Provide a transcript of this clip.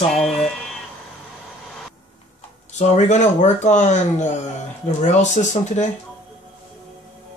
Solid. So are we gonna work on the rail system today?